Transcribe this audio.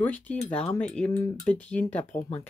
Durch die Wärme eben bedient. Da braucht man